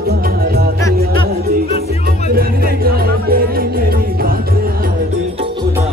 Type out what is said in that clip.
रात आधी, रंग जाए तेरी मेरी बात आधी.